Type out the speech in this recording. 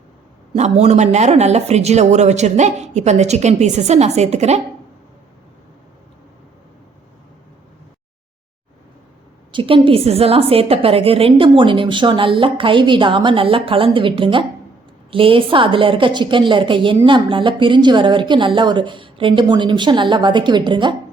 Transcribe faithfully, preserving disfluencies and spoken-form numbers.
நான் மூணு மணி நேரம் நல்லா ஃப்ரிட்ஜில் ஊற வச்சுருந்தேன். இப்போ அந்த சிக்கன் பீசஸை நான் சேர்த்துக்கிறேன். சிக்கன் பீசஸ் எல்லாம் சேர்த்த பிறகு ரெண்டு மூணு நிமிஷம் நல்லா கைவிடாமல் நல்லா கலந்து விட்டுருங்க. லேசாக அதில் இருக்க சிக்கனில் இருக்க எண்ணெய் நல்லா பிரிஞ்சு வர வரைக்கும் நல்லா ஒரு ரெண்டு மூணு நிமிஷம் நல்லா வதக்கி விட்டுருங்க.